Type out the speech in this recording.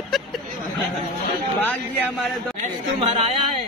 भाग गया हमारे दोस्त, तुम हराया है।